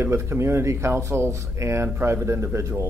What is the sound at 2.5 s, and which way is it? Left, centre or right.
Speech, right.